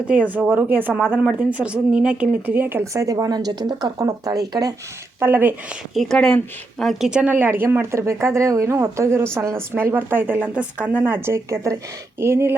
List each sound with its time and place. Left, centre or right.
0.1 s a woman's voice: right
2.8 s speech: right
4.0 s speech: right
5.2 s a woman's voice: right
5.9 s speech: centre
6.1 s speech: centre
7.1 s speech: centre
7.3 s speech: right
9.7 s a woman's voice: right